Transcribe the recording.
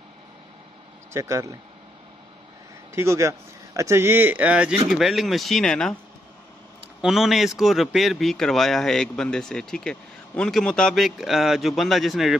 Check कर लें, ठीक हो गया। अच्छा, ये जिनकी वेल्डिंग मशीन है ना, उन्होंने इसको रिपेयर भी करवाया है एक बंदे से, ठीक है। उनके मुताबिक जो बंदा जिसने